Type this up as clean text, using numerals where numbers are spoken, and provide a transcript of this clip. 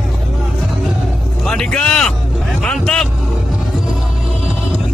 Pak Dika, mantap.